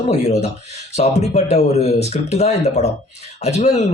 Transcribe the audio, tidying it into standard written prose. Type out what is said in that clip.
Hero தான். So அப்படிப்பட்ட ஒரு ஸ்கிரிப்ட் தான் இந்த படம். அஜ்மல்.